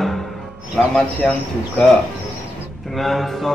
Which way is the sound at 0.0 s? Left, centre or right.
Centre.